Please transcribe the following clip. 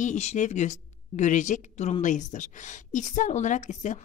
İyi işlev görecek durumdayızdır. İçsel olarak ise.